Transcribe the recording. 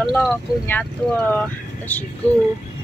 Lo cô nhà tua ta chỉ cô.